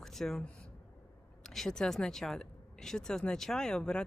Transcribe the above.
Що це означає? Що це означає обирати?